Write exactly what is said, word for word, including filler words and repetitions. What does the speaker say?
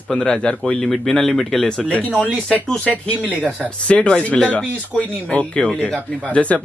पंद्रह हजार कोई लिमिट, बिना लिमिट के ले सकते हैं, लेकिन only set to set ही मिलेगा sir, set wise मिलेगा। सिंगल पीस कोई नहीं ओके ओके। मिलेगा अपने पास। जैसे।